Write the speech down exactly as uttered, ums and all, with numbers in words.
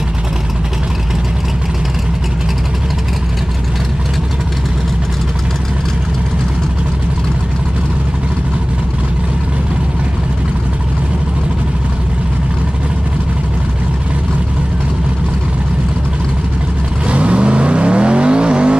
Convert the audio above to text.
(no speech)